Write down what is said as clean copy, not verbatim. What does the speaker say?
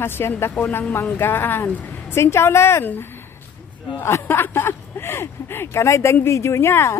Hacienda ko ng manggaan. Xin chào lên. Kanay dang video niya.